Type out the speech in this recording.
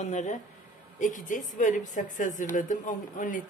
Onları ekeceğiz. Böyle bir saksı hazırladım. 10 litre.